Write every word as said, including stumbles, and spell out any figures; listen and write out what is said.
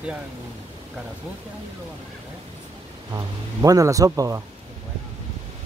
Cara sucia, ahí lo van a traer. Ah, bueno, la sopa va. Bueno.